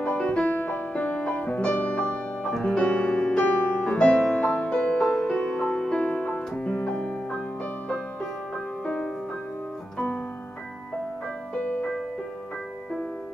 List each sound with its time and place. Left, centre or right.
0.0 s music: left
2.5 s music: centre
2.8 s music: left
3.4 s music: left
9.9 s keyboard: left
11.5 s music: left